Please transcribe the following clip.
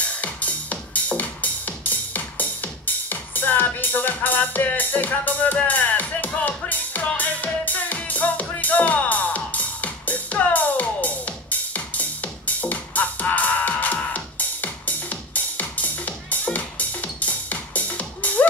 さあビートが変わってセカンドムーブ、先行プリンスプロ AK ベイビーコンクリート。 Let's go。